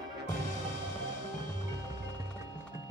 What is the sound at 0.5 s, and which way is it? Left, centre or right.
Music, right.